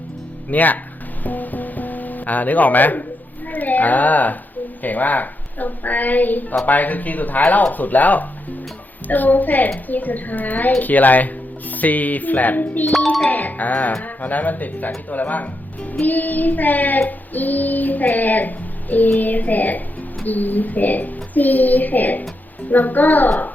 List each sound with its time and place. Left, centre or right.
0.5 s speech: left
1.2 s music: left
3.4 s speech: left